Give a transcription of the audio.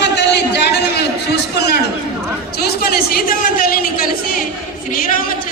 తల్లి జాడను చూసుకున్నాడు. చూసుకొని సీతమ్మ తల్లిని కలిసి శ్రీరామచంద్ర.